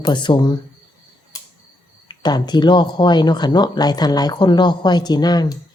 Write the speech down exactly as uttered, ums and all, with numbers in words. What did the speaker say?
ประสงค์ ตามที่รอคอยเนาะค่ะเนาะหลายท่านหลายคนรอคอยเจ๊นาง